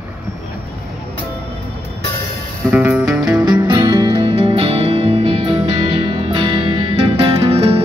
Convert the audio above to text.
(no speech)